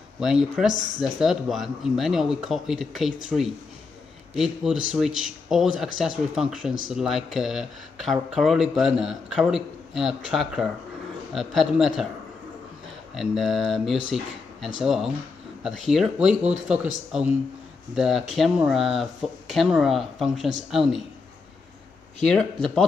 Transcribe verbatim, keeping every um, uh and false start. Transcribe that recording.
When you press the third one, in manual we call it K three. It would switch all the accessory functions like uh, calorie burner, calorie uh, tracker, uh, pedometer, and uh, music, and so on. But here we would focus on the camera camera functions only. Here the bottom.